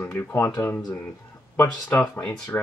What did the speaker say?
New Quantums and a bunch of stuff. My Instagram.